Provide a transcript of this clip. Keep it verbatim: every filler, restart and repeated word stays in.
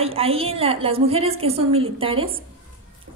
Ahí en la, las mujeres que son militares.